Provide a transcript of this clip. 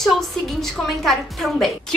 Deixou o seguinte comentário também. Que